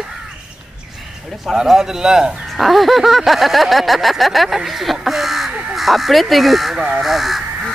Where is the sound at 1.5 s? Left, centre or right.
Centre.